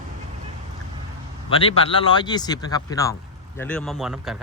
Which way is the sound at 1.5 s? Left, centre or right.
Centre.